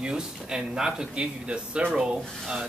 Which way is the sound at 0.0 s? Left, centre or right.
Centre.